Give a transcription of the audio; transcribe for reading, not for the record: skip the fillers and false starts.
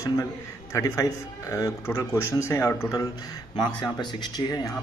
में 35 total questions हैं और टोटल मार्क्स यहाँ पे 60 है। यहाँ।